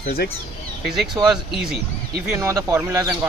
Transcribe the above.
Physics? Physics was easy. If you know the formulas and